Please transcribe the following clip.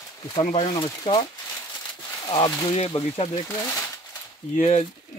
किसान भाइयों नमस्कार। आप जो ये बगीचा देख रहे हैं ये